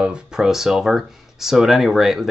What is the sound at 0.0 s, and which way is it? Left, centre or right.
Speech, centre.